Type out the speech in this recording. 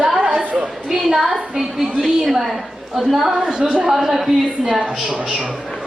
Зараз твій настрій підійме одна дуже гарна пісня. А що, а що?